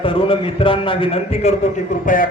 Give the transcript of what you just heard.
तरुण मित्रांना विनंती करतो की कृपया.